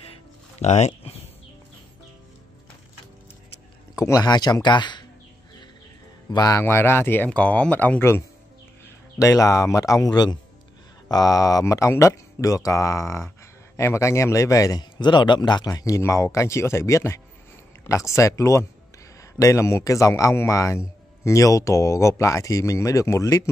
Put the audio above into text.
Đấy. Cũng là 200k. Và ngoài ra thì em có mật ong rừng. Đây là mật ong rừng, mật ong đất được em và các anh em lấy về này, rất là đậm đặc này, nhìn màu các anh chị có thể biết này, đặc sệt luôn. Đây là một cái dòng ong mà nhiều tổ gộp lại thì mình mới được 1 lít.